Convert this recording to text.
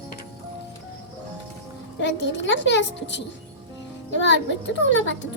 এবার দিয়ে দিলাম পেঁয়াজ কুচি। এবার অল্প একটু ধনে পাতা।